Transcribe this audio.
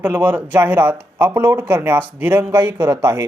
पोर्टलवर जाहिरात अपलोड करण्यास दिरंगाई करत आहे.